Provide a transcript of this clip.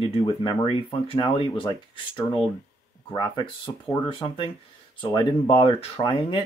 To do with memory functionality. It was like external graphics support or something. So I didn't bother trying it.